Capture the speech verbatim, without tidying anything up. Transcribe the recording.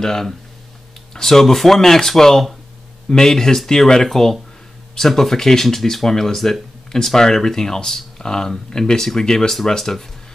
Um, so before Maxwell made his theoretical simplification to these formulas that inspired everything else, um, and basically gave us the rest of